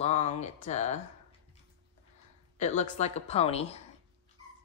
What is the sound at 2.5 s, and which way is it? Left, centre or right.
Speech, left.